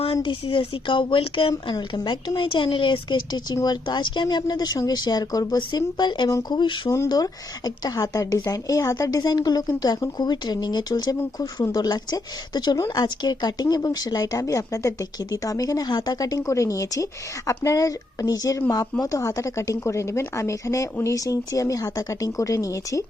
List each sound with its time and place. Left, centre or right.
0.1 s speech: left
2.0 s speech: left
5.5 s speech: left
6.5 s speech: left
7.1 s a woman's voice: left